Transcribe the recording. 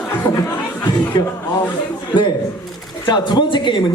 네. 자, 두 번째 게임은.